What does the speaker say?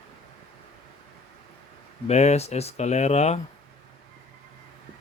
Bes Escalera.